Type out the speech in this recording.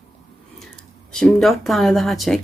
Şimdi 4 tane daha çek.